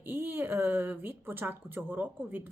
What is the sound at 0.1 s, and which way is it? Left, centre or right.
Speech, right.